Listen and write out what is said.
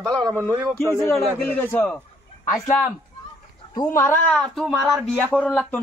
বালা আমার নলি। কি হইছে দাদা, কেলি গেছ? আইসলাম তোমার আর বিয়া করুন লাগতো।